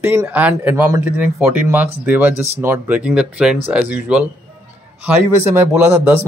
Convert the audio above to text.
And environmental engineering 14 marks, they were just not breaking the trends as usual. Highway से मैं बोला था 10।